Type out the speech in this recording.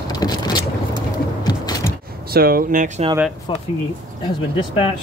So next, now that Fluffy has been dispatched,